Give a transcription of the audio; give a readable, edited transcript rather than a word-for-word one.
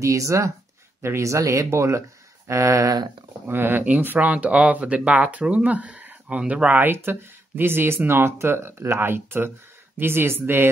There is a label in front of the bathroom on the right. This is not light. This is the